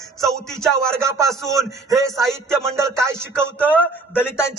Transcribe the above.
चौथीच्या वर्गापासून हे साहित्य मंडळ काय शिकवतं? दलितांची.